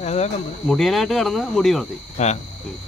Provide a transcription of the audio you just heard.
മുടിയനായിട്ട് കടന്ന് മുടി വളർത്തി.